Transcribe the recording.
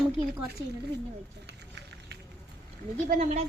നമുക്കിത് കുറച്ച് കഴിഞ്ഞിട്ട് പിന്നെ ഒഴിക്കാം. എനിക്കിപ്പോൾ നമ്മുടെ.